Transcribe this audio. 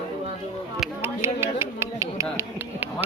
হ্যাঁ।